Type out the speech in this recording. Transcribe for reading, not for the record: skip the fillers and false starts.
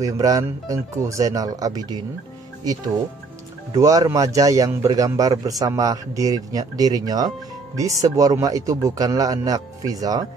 Imran Engku Zainal Abidin itu, dua remaja yang bergambar bersama dirinya di sebuah rumah itu bukanlah anak Fiza.